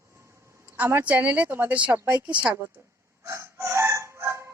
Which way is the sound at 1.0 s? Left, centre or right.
Right.